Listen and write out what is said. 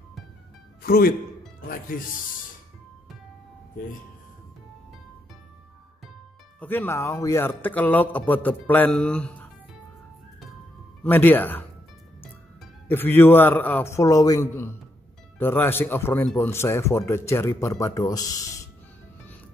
fruit like this. Okay. Okay, now we are take a look about the plant media. If you are following the rising of Ronin Bonsai for the cherry Barbados,